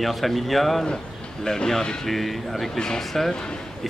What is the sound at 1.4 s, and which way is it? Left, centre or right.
Speech, centre.